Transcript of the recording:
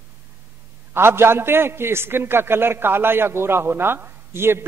आप जानते हैं कि स्किन का कलर काला या गोरा होना ये।